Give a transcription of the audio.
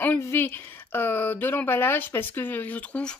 enlevé de l'emballage parce que je trouve